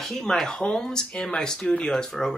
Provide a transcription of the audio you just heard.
I heat my homes and my studios for over